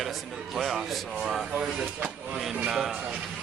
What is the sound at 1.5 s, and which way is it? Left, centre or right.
Speech, right.